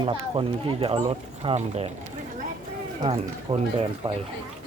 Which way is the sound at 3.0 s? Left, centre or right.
Centre.